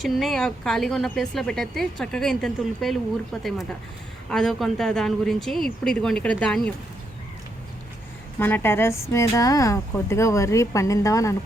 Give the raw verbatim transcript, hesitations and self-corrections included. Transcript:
చిన్న ఖాళీగా ఉన్న ప్లేస్లో పెట్టేస్తే చక్కగా ఇంత ఉల్లిపాయలు ఊరిపోతాయి అన్నమాట. అదో కొంత దాని గురించి. ఇప్పుడు ఇదిగోండి ఇక్కడ ధాన్యం మన టెర్రస్ మీద కొద్దిగా వరి పండిందామని అనుకుంటున్నాను.